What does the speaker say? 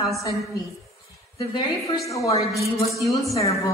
2008. The very first awardee was Yul Servo.